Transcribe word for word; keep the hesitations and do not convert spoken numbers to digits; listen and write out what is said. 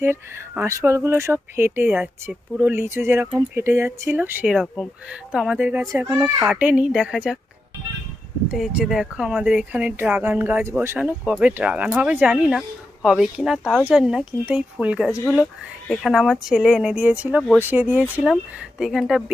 এর আঁশফলগুলো সব ফেটে যাচ্ছে, পুরো লিচু যেরকম ফেটে যাচ্ছিল সেরকম। তো আমাদের কাছে এখনও ফাটেনি, দেখা যাক। তো এই যে দেখো আমাদের এখানে ড্রাগন গাছ বসানো, কবে ড্রাগন হবে জানি না, হবে কি না তাও জানি না, কিন্তু এই ফুল গাছগুলো এখানে আমার ছেলে এনে দিয়েছিল, বসিয়ে দিয়েছিলাম। তো এখানটা।